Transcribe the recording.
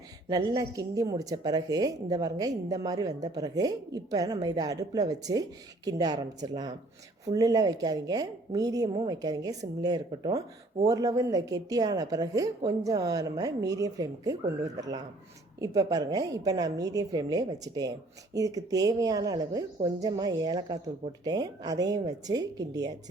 நல்லா கிண்டி முடித்த பிறகு இந்த பாருங்க, இந்த மாதிரி வந்த பிறகு இப்போ நம்ம இதை அடுப்பில் வச்சு கிண்ட ஆரம்பிச்சிடலாம். ஃபுல்லில் வைக்காதீங்க, மீடியமும் வைக்காதீங்க, சிம்லேயே இருக்கட்டும். ஓரளவு இந்த கெட்டியான பிறகு கொஞ்சம் நம்ம மீடியம் ஃப்ளேமுக்கு கொண்டு வந்துடலாம். இப்போ பாருங்கள், இப்போ நான் மீடியம் ஃப்ளேம்லேயே வச்சுட்டேன். இதுக்கு தேவையான அளவு கொஞ்சமாக ஏலக்காய் தூள் போட்டுட்டேன். அதையும் வச்சு கிண்டியாச்சு.